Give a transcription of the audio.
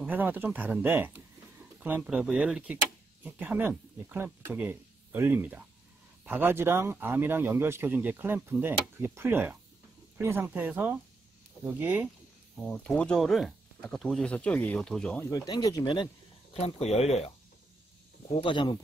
회사마다 좀 다른데 클램프 레버 얘를 이렇게 하면 클램프 저게 열립니다. 바가지랑 arm이랑 연결시켜준 게 클램프인데 그게 풀려요. 풀린 상태에서 여기 도조를 아까 도조 있었죠? 여기 이 도조 이걸 당겨주면은 클램프가 열려요. 그거까지 한번.